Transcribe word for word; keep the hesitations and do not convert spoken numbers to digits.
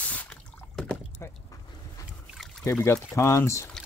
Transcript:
Okay, we got the cons.